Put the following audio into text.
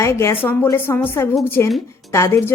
Gas অম্বলের সমস্যায় ভুগছেন তাদের।